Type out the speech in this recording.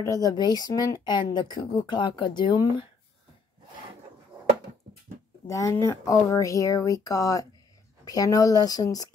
The Basement and the Cuckoo Clock of Doom. Then over here we got Piano Lessons.